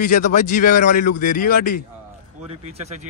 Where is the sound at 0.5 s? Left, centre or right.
Left.